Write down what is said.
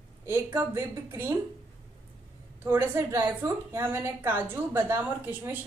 1 cup whipped cream, थोड़े से dry fruit, यहाँ मैंने काजू, बादाम और किशमिश।